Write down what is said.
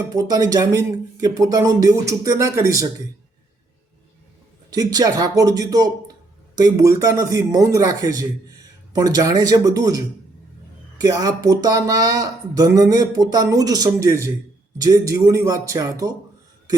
પોતાની જામીન કે પોતાનું દેવું ચૂકતે ના કરી શકે. ઠીક છે, આ ઠાકોરજી તો કંઈ બોલતા નથી, મૌન રાખે છે, પણ જાણે છે બધું જ કે આ પોતાના ધનને પોતાનું જ સમજે છે. જે જીવોની વાત છે આ તો, કે.